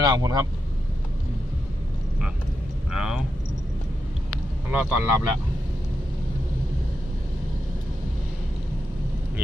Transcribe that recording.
น้องผมครับ เอา รอตอนรับแล้ว